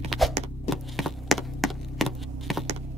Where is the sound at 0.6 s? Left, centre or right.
Centre.